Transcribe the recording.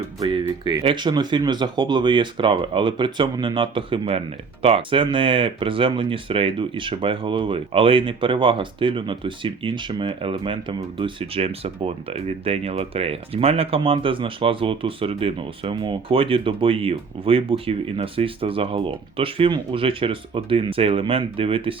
Бойовики. Екшен у фільмі захопливий і яскравий, але при цьому не надто химерний. Так, це не приземленість Рейду і Шибайголови, але й не перевага стилю над усім іншими елементами в дусі Джеймса Бонда від Деніела Крейга. Знімальна команда знайшла золоту середину у своєму ході до боїв, вибухів і насильства загалом. Тож фільм уже через один цей елемент дивитися.